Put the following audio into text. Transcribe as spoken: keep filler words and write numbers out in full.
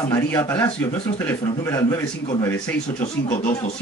María Palacios. Nuestros teléfonos, número nueve cinco nueve, seis ocho cinco, dos dos.